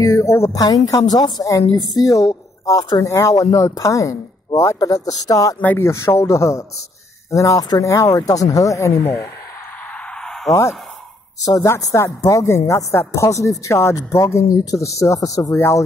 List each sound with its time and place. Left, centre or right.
0.0 s speech: left
0.6 s a woman's voice: left
3.0 s a woman's voice: left
5.8 s speech: left
11.4 s a woman's voice: left
15.5 s speech: left